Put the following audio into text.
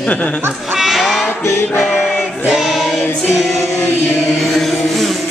Happy birthday to you.